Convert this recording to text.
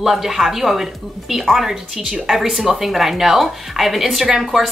Love to have you. I would be honored to teach you every single thing that I know. I have an Instagram course.